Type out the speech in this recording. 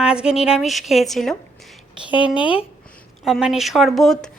আজকে নিরামিষ খেয়েছিল, খেয়ে নিয়ে মানে শরবত।